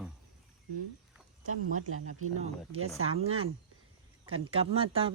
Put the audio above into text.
จำหมดแล้วล่ะพี่น้อง จำหมด เหลือสามงาน คันกลับมาตา